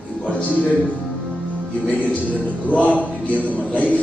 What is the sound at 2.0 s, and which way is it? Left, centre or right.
Speech, left.